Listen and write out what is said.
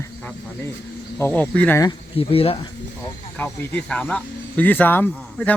ครับตอนนี้ ออกปีไหนนะ กี่ปีแล้ว ออกเข้าปีที่3แล้ว ปีที่3ไม่ธรรม